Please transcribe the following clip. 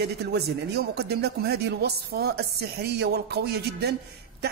الوزن. اليوم أقدم لكم هذه الوصفة السحرية والقوية جدا.